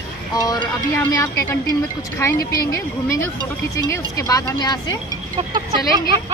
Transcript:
और अभी हम यहाँ के कैंटीन में कुछ खाएंगे पिएंगे, घूमेंगे, फोटो खींचेंगे, उसके बाद हम यहाँ से चलेंगे।